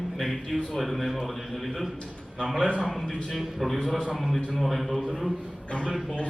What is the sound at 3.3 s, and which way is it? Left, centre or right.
A man's voice, centre.